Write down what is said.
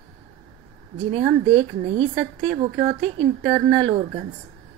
जिन्हें हम देख नहीं सकते वो क्या होते हैं? Internal organs.